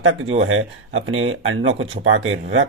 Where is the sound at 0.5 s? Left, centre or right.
Right.